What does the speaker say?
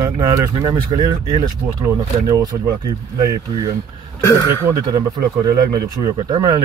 És még nem is kell éles sportolónak lenni ahhoz, hogy valaki leépüljön. Csak egy konditeremben fel akarja a legnagyobb súlyokat emelni.